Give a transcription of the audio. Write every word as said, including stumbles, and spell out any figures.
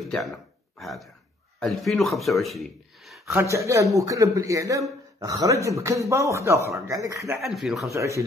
تاعنا هذا ألفين وخمسة وعشرين. خرج عليه المكلف بالاعلام، خرج بكذبه واحدة أخرى، قال لك حنا ألفين وخمسة وعشرين.